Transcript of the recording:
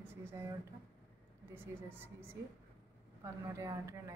This is aorta, this is SVC, pulmonary artery and